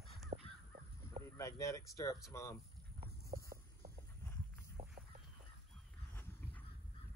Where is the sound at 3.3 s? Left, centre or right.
Right.